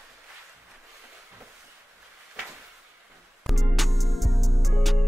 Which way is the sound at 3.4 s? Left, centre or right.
Centre.